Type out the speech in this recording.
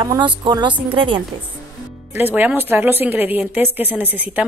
Vámonos con los ingredientes. Les voy a mostrar los ingredientes que se necesitan.